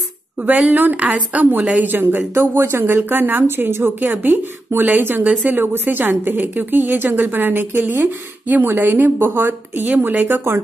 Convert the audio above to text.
Well known as a Molai jungle. तो वो जंगल का नाम चेंज होके अभी मोलाई जंगल से लोग उसे जानते हैं, क्योंकि ये जंगल बनाने के लिए ये मोलाई का।